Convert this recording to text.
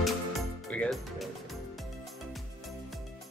بجد؟